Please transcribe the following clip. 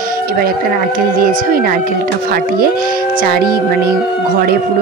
এবার একটা নারকেল দিয়েছে, ওই নারকেলটা ফাটিয়ে মানে ঘরে পুরো।